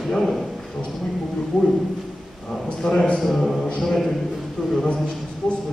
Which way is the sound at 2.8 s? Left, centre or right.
Centre.